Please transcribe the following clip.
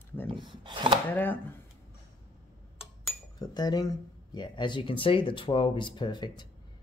Let me take that out, put that in. Yeah, as you can see, the 12 is perfect.